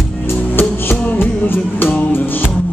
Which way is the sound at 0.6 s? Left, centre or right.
Left.